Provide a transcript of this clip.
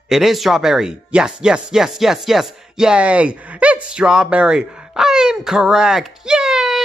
It is strawberry. Yes, yes, yes, yes, yes. Yay! It's strawberry. I'm correct. Yay!